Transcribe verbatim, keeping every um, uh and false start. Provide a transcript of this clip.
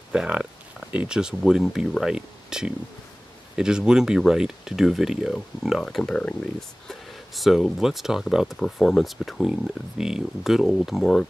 that it just wouldn't be right to, it just wouldn't be right to do a video not comparing these. So let's talk about the performance between the good old Mora